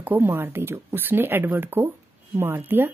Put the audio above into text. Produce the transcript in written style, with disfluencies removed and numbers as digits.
को मार दे, जो उसने एडवर्ड को मार दिया।